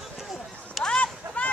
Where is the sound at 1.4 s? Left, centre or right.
Left.